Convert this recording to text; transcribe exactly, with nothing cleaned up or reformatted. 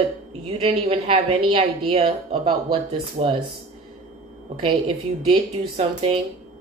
You didn't even have any idea about what this was. Okay, if you did do something,